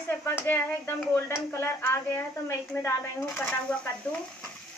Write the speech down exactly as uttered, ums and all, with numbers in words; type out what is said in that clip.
से पक गया है, एकदम गोल्डन कलर आ गया है। तो मैं इसमें डाल रही हूँ कटा हुआ कद्दू।